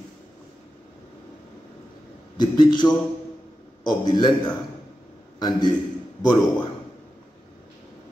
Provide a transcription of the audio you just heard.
The picture of the lender and the borrower.